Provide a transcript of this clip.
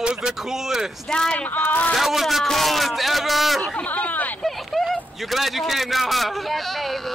Was the coolest. That is awesome. That was the coolest ever. Come on. You glad you came now, huh? Yes, baby.